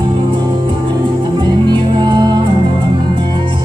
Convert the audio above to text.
I'm in your arms.